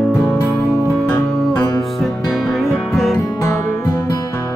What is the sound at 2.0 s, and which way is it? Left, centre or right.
Music, centre.